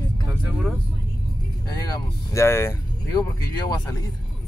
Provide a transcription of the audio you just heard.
¿Están seguros? Ya llegamos. Ya. Digo porque yo ya voy a salir.